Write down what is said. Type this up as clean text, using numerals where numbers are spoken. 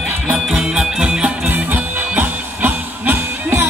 งัดงัดงัดงัดงัดงัดงัดงัด